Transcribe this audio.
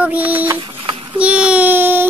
भी। ये।